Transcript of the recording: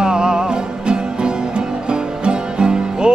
(no speech)